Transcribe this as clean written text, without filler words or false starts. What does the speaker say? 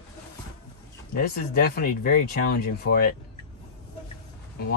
This is definitely very challenging for it.